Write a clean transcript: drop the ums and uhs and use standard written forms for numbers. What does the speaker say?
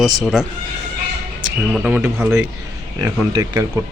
আছে ওরা, মোটামুটি ভালোই এখন টেক কেয়ার।